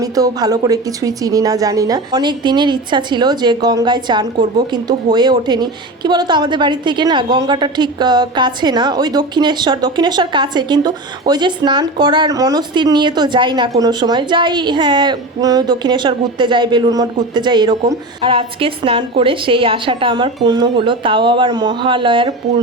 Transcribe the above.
আমি তো ভালো করে কিছুই চিনি না, জানি না। অনেক দিনের ইচ্ছা ছিল যে গঙ্গায় চান করব, কিন্তু হয়ে ওঠেনি। কি বলতো, আমাদের বাড়ি থেকে না গঙ্গাটা ঠিক কাছে না, ওই দক্ষিণেশ্বর কাছে, কিন্তু ওই যে স্নান করার মনস্থির নিয়ে তো যাই না কোনো সময়। যাই হ্যাঁ, দক্ষিণেশ্বর ঘুরতে যাই, বেলুড় মঠ ঘুরতে যাই এরকম। আর আজকে স্নান করে সেই আশাটা আমার পূর্ণ হলো, তাও আবার মহালয়ার।